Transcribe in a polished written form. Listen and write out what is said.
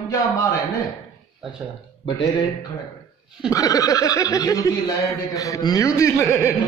جا مارے نے۔ اچھا۔ بٹیرے۔ کھڑے کھڑے۔ نیوزی لینڈ۔ New Zealand.